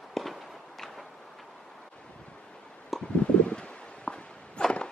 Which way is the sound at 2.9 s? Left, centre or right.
Centre.